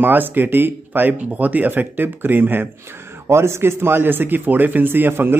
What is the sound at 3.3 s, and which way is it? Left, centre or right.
Speech, right.